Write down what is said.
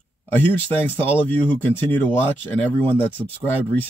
A huge thanks to all of you who continue to watch and everyone that subscribed recently.